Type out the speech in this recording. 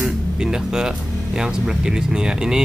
Pindah ke yang sebelah kiri sini ya. Ini.